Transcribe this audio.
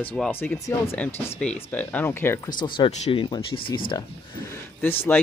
As well. So you can see all this empty space, but I don't care. Crystal starts shooting when she sees stuff. This light.